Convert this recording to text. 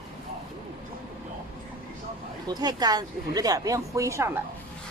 土太干，捂着点，别让灰上来。